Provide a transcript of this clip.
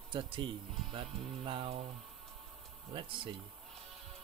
30, but now let's see.